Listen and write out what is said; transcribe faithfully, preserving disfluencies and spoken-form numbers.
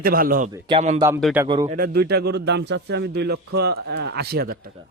ভালো হবে। কেমন দাম দুইটা গরু? এটা দুইটা গরুর দাম চাচ্ছি আমি দুই লক্ষ আহ, আশি হাজার টাকা।